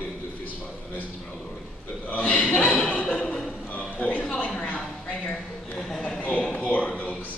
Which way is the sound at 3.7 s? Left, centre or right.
Left.